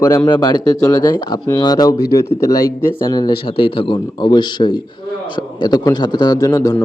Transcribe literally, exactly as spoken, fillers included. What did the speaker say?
পরে আমরা বাড়িতে চলে যাই। আপনারাও ভিডিওটিতে লাইক দিয়ে চ্যানেলের সাথেই থাকুন অবশ্যই। এতক্ষণ সাথে থাকার জন্য ধন্যবাদ।